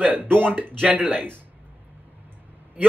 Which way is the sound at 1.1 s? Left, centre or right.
Right.